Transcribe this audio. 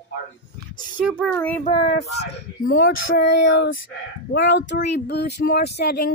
Super Rebirths, more trails, World 3 boosts, more settings.